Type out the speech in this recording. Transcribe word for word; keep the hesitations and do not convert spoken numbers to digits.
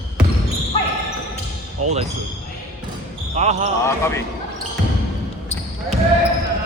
어우, 나이스. 아하. 아, 까비.